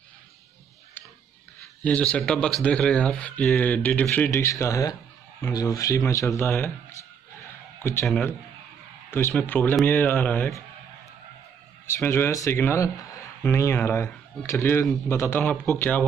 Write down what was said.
ये जो set top box देख रहे हैं आप, ये DD free dish का है, जो फ्री में चलता है कुछ चैनल। तो इसमें प्रॉब्लम ये आ रहा है, इसमें जो है सिग्नल नहीं आ रहा है। चलिए बताता हूँ आपको क्या।